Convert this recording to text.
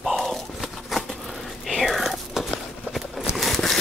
Bowl here.